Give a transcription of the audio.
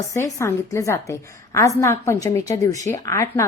असे सांगितले जाते. आज नागपंचमीच्या दिवशी 8 नाग.